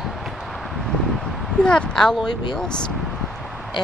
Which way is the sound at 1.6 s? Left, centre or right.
Centre.